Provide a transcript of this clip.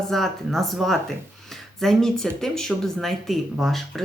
Назвати. Займіться тим, щоб знайти ваш